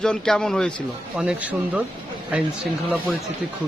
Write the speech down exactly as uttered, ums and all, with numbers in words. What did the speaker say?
আয়োজন কেমন হয়েছিল? অনেক সুন্দর, আইন শৃঙ্খলা পরিস্থিতি খুব।